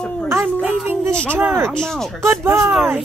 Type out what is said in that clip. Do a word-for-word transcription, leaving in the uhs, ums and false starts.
I'm leaving this church. Goodbye.